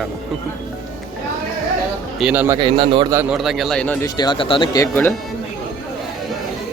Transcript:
ಈ ನನ್ನ ಮಗ ಇನ್ನ ನೋಡ್ದಂಗೆಲ್ಲ ಇನ್ನೊಂದಿಷ್ಟು ಹೇಳಕತ್ತಾನ ಕೇಕ್ಗಳು.